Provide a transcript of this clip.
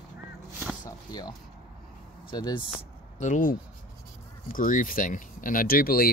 It's up here. So there's a little groove thing, and I do believe